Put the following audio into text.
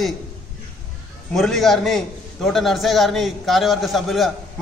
మురళి గారిని, తోట నర్సయ్య గారిని కార్యవర్గ సభ్యులుగా.